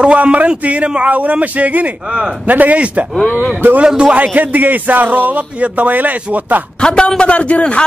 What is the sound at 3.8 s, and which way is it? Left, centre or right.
Speech, centre.